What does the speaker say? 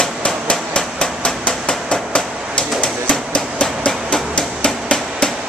(no speech)